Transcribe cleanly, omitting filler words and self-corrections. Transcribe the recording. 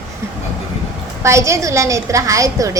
पाहिजे तुला नेत्र हाय थोडे.